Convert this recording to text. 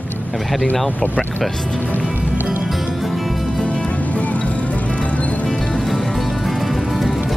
And we're heading now for breakfast.